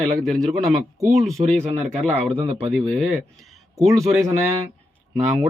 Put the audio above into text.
எல்லாருக்கும் தெரிஞ்சிருக்கும். நம்ம கூல் சுரேஷ் அண்ணன் இருக்கார்ல, அவர் தான் இந்த பதிவு. கூல் சுரேஷ் அண்ணன், நான் கூட.